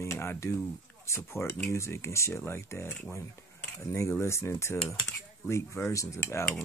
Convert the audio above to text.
I do support music and shit like that. When a nigga listening to leaked versions of albums.